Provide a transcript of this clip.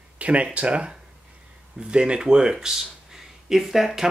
connector, then it works. If that